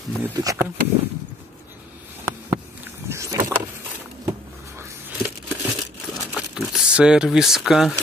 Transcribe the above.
Ниточка. Так, тут сервіска.